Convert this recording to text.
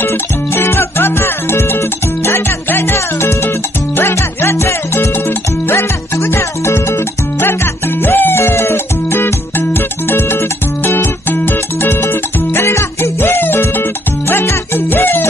Iko ngoma. Weka ngeno. Weka yote. Weka tukuta. Weka. Katika. Weka.